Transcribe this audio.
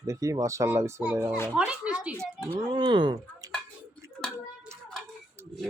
দেখি, মাশাআল্লাহ, বিসমিল্লাহির রহমানির রহিম। অনেক মিষ্টি। হুম।